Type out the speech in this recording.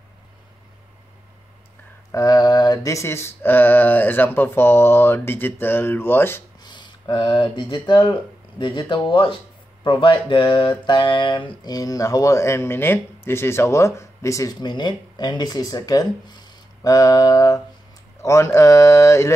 This is example for digital watch. Digital watch provide the time in hour and minute. This is hour, this is minute, and this is second. On a